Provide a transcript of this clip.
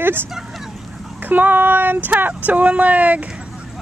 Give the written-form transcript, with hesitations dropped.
Come on, tap to one leg.